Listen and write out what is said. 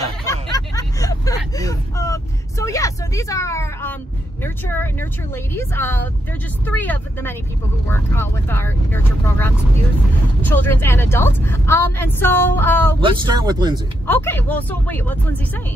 So these are our Nurture ladies. They're just three of the many people who work with our Nurture programs, youth, children's, and adults. Let's start with Lindsay. Okay, well, so wait, what's Lindsay saying?